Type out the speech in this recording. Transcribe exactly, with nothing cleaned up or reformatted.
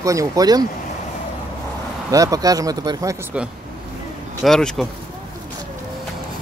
Не уходим. Давай покажем эту парикмахерскую. Давай ручку.